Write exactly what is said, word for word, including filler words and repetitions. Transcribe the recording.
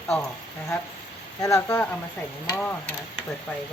ออกนะครับ แล้วเราก็เอามาใส่ในหม้อครับเปิดไฟ